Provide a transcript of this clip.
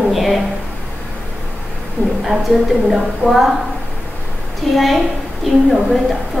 Nhé. Nếu ai chưa từng đọc qua thì hãy tìm hiểu về tác phẩm.